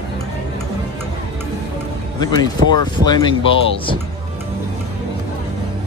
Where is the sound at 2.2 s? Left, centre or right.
Centre.